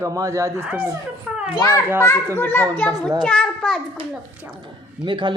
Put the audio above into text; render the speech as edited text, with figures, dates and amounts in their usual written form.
का माझ्या आधीच तुम्ही खाऊन बसला. 4-5 गुलाबजामुन. मी खाल्ले.